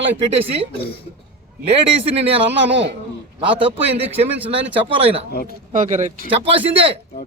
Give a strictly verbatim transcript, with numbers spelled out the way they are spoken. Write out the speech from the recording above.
పెట్టేసి లేడీస్ని నేను అన్నాను, నా తప్పు అయింది, క్షమించండి అని చెప్పాలి ఆయన. Okay right. చెప్పాల్సిందే.